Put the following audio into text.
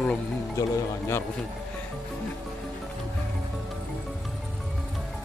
Belum jalur yang anyar.